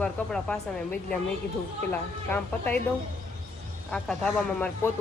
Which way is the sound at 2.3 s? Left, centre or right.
Centre.